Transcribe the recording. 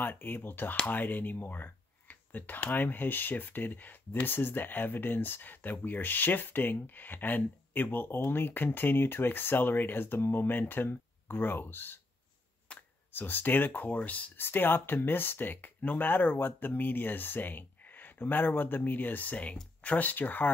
Able to hide anymore. The time has shifted. This is the evidence that we are shifting, and it will only continue to accelerate as the momentum grows. So stay the course, stay optimistic, no matter what the media is saying. No matter what the media is saying, trust your heart.